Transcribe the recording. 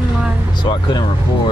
So I couldn't record.